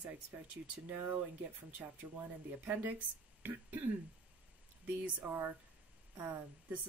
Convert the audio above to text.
I expect you to know and get from chapter 1 in the appendix. These are, this